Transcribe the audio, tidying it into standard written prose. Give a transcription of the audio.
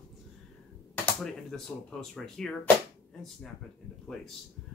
Put it into this little post right here and snap it into place.